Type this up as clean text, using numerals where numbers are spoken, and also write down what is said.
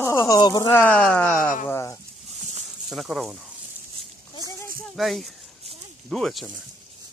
Oh, brava! Ce n'è ancora uno. Dai, due ce n'è.